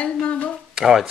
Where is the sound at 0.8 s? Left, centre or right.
Centre.